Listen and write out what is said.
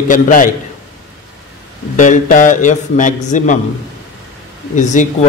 We can write delta F maximum is equal